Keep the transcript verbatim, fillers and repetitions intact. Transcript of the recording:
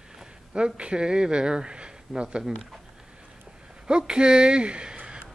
Okay, there. Nothing. Okay.